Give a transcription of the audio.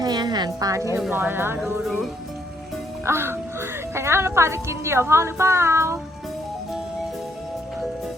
ให้อาหารปลาที่เรียบร้อยแล้ว ดูดู อ้าวไข่น้ำแล้วปลาจะกินเหยื่อพ่อหรือเปล่า?